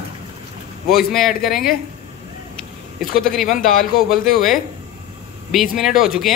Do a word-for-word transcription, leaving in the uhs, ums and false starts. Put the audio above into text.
वो इसमें ऐड करेंगे। इसको तकरीबन दाल को उबलते हुए बीस मिनट हो चुके हैं।